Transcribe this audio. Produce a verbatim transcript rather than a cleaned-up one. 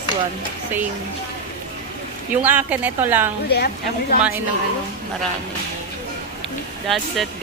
One. Same. Yung akin, ito lang. Ako kumain ng ano, marami. That's it.